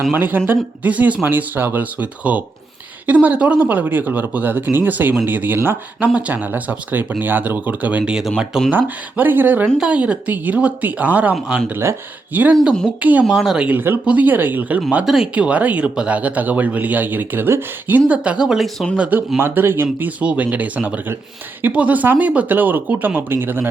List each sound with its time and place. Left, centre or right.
0.1 s a man's voice: right
9.7 s a man's voice: centre
11.7 s speech: right
12.3 s a man's voice: right
13.2 s speech: centre
13.7 s a man's voice: right
14.8 s speech: centre
15.4 s a man's voice: centre
18.1 s speech: centre
18.9 s speech: centre
19.4 s a man's voice: right